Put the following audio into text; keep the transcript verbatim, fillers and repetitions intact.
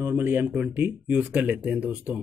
Normally M twenty use कर लेते हैं दोस्तों।